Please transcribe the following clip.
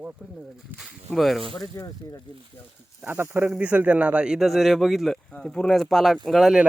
वापरून नाही झाली ती. बरं बरं. बरेच दिवस दिली ती औषध. आता फरक दिसेल त्यांना. आता इथं जर हे बघितलं ते पूर्ण याचा पाला गळालेला.